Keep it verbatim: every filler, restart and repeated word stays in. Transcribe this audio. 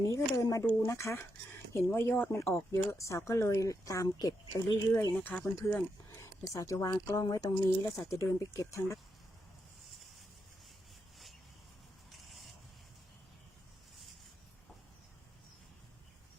นี้ก็เดินมาดูนะคะ เห็นว่ายอดมันออกเยอะ สาวก็เลยตามเก็บไปเรื่อยๆนะคะเพื่อนๆเดี๋ยวสาวจะวางกล้องไว้ตรงนี้ แล้วสาวจะเดินไปเก็บทางด้าน